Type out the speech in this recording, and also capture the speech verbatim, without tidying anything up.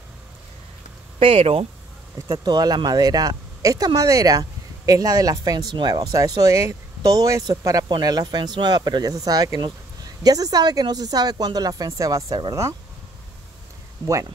Pero esta es toda la madera. Esta madera es la de la fence nueva. O sea, eso es, todo eso es para poner la fence nueva, pero ya se sabe que no, ya se sabe que no se sabe cuándo la fence se va a hacer, ¿verdad? Bueno.